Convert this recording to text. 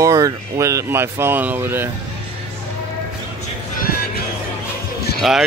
With my phone over there. I